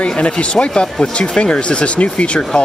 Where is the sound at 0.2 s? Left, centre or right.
Left.